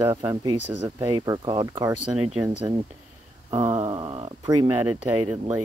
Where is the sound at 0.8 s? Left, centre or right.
Centre.